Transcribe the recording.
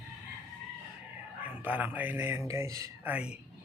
Yung parang I na yan guys. I.